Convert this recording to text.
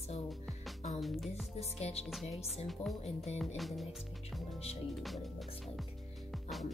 So this is the sketch. It's very simple, and then in the next picture I'm going to show you what it looks like.